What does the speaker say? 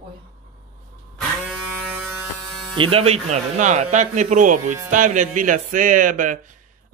Ой. І давить надо. На, так не пробують. Ставлять біля себе.